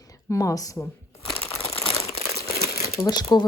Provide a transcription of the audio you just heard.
Масло. Вершкове.